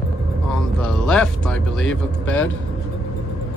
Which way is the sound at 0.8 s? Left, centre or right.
Centre.